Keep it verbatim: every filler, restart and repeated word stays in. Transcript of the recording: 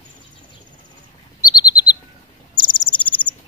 (no speech)